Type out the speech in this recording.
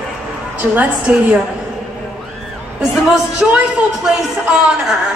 Gillette Stadium is the most joyful place on earth.